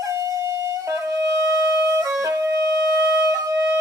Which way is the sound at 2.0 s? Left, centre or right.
Right.